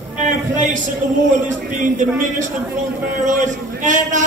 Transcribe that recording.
Our place in the world is being diminished in front of our eyes. Our